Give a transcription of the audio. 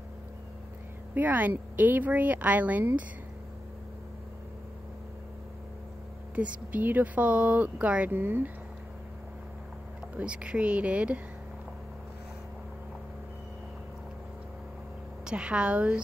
We are on Avery Island. This beautiful garden was created to house